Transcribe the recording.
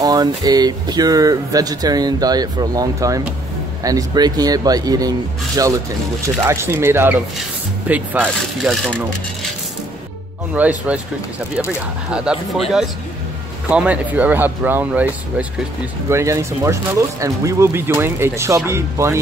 On a pure vegetarian diet for a long time, and he's breaking it by eating gelatin, which is actually made out of pig fat, if you guys don't know. Brown rice, Rice Krispies. Have you ever had that before, guys? Comment if you ever had brown rice, Rice Krispies. We're going to getting some marshmallows, and we will be doing a chubby bunny.